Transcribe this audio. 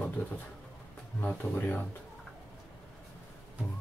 Под этот, на это вариант.